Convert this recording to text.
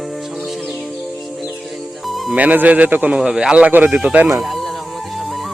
সমস্যা নেই, ম্যানেজ করে নিতাম। ম্যানেজ হয়ে যেত কোনোভাবে, আল্লাহ করে দিত, তাই না? আল্লাহ রহমতে সব ম্যানেজ।